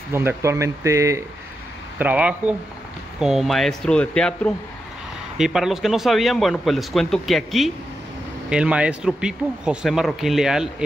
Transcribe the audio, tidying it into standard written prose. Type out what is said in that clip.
Donde actualmente trabajo como maestro de teatro. Y para los que no sabían, bueno, pues les cuento que aquí el maestro Pipo, José Marroquín Leal,